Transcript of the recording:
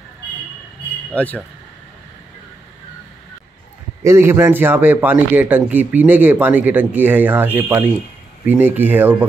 अच्छा, ये देखिए फ्रेंड्स, यहाँ पे पानी के टंकी, पीने के पानी की टंकी है, यहाँ से पानी पीने की है। और